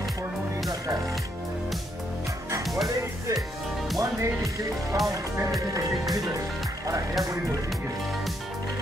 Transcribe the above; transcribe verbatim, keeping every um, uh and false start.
For Muniz Atleta. one eighty-six. one eighty-six pounds, cento e oitenta e seis libras para Gregory Rodrigues.